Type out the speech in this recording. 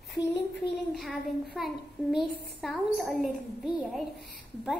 Feeling, feeling, having fun may sound a little weird, but